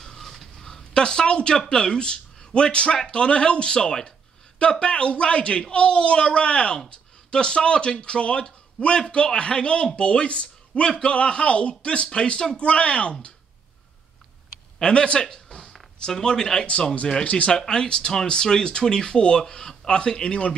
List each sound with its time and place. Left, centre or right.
0.0 s a sound: centre
0.9 s a man's voice: left
14.8 s speech: left
16.1 s speech: centre
17.2 s speech: left
17.5 s speech: left